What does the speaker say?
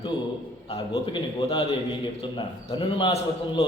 అంటూ ఆ గోపికని గోదాదేవి అని చెప్తున్నాను. ధనుర్మాస వ్రతంలో.